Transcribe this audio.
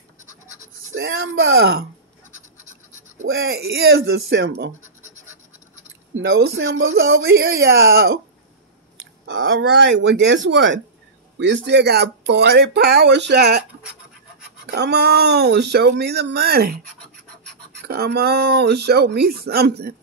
Symbol. Where is the symbol? No symbols over here, y'all. All right, well, guess what? We still got 40 power shot. Come on, show me the money. Come on, show me something.